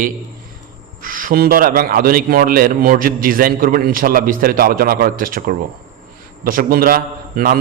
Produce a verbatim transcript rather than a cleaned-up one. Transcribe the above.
সুন্দর এবং আধুনিক মডেলের মসজিদ ডিজাইন করবেন, ইনশাল্লাহ বিস্তারিত আলোচনা করার চেষ্টা করব। দর্শক বন্ধুরা।